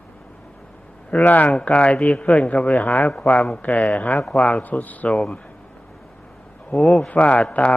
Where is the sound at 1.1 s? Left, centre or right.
Left.